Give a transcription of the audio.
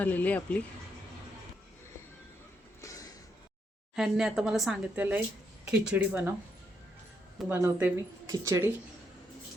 झालेली आहे आपली. ह्यांनी आता मला सांगितलेलं आहे खिचडी बनव, बनवते मी खिचडी.